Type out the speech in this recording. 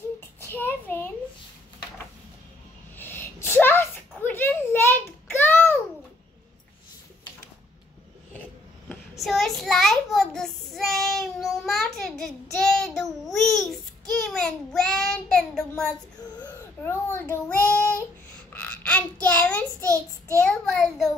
And Kevin just couldn't let go. So his life was the same, no matter the day, the weeks came and went, and the months rolled away. And Kevin stayed still while the